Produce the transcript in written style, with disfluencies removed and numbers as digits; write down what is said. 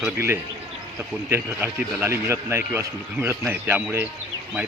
दिले तर कोणत्याही प्रकारची दलाली मिळत नाही किंवा शुल्क मिळत नाही. त्यामुळे माहिती.